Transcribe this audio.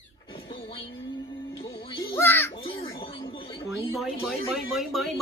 Boing, boing, boing, boing, boing, boing, boing, boing.